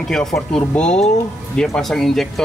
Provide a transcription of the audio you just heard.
KO4 Turbo, dia pasang injektor.